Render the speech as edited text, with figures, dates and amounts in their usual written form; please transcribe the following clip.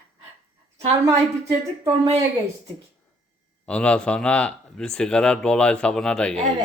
Sarmayı bitirdik, dolmaya geçtik. Ondan sonra bir sigara dola hesabına da gelecek. Evet.